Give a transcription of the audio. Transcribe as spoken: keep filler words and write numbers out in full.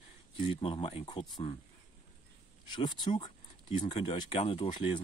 Hier sieht man nochmal einen kurzen Schriftzug. Diesen könnt ihr euch gerne durchlesen.